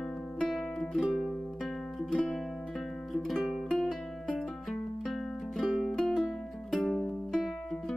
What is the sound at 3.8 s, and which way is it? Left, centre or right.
Music, left.